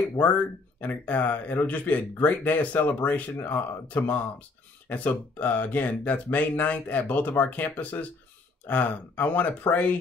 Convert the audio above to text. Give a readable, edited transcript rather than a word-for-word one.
Word, and it'll just be a great day of celebration to moms. And so, again, that's May 9th at both of our campuses. I want to pray.